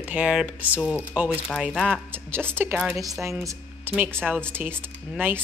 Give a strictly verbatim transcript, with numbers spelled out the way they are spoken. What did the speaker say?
Herb, so always buy that just to garnish things, to make salads taste nice.